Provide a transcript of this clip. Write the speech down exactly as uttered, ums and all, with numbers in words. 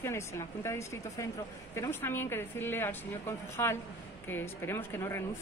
En la Junta de Distrito Centro, tenemos también que decirle al señor concejal que esperemos que no renuncie.